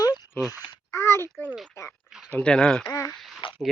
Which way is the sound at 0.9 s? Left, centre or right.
Left.